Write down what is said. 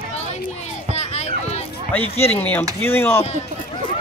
Are you kidding me? I'm peeling off.